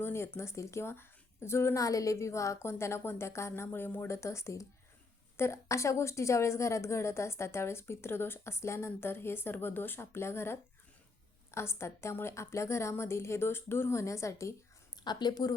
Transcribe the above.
येत नसतील किंवा जुळून आलेले विवाह कोणत्या ना कोणत्या कारणामुळे मोडत असतील, तर अशा गोष्टी ज्यावेळेस घरात घडत असतात त्यावेळेस पितृदोष असल्यानंतर हे सर्व दोष आपल्या घरात असतात. त्यामुळे आपल्या घरामधील हे दोष दूर होण्यासाठी आपले पूर्व